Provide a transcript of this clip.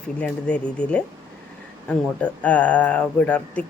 ഇല്ലാണ്ടുന്ന രീതിയിൽ അങ്ങോട്ട് വിടർത്തി.